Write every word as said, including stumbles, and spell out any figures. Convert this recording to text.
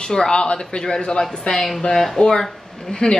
Sure all other refrigerators are like the same, but or they're